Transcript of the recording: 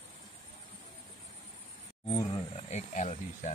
XL sisa.